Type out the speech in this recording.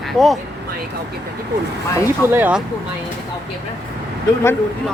โอ้ เป็นใหม่เก่าเก็บจากญี่ปุ่น ของญี่ปุ่นเลยเหรอ ญี่ปุ่นใหม่เก่าเก็บนะ ดู มัน ดูที่